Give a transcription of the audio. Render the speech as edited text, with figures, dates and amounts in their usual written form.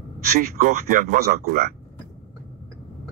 Sihtkoht jääb vasakule.